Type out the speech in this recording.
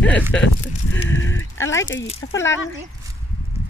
อะไรกับฝรั่ง